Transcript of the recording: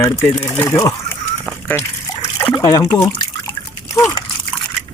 Arte na Jojo. Okay. Ayan po.